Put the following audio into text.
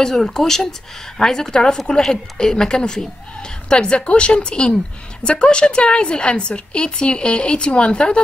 وال quotient، عايزاكم تعرفوا كل واحد مكانه فين. طيب، the quotient in the quotient يعني عايز ال answer. 80.